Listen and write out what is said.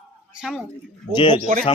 শামু। যে।